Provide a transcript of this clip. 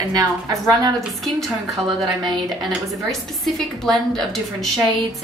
And now I've run out of the skin tone color that I made, and it was a very specific blend of different shades,